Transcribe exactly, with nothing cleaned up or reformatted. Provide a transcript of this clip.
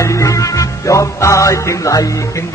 ยอมตายเคียงไหลเคียง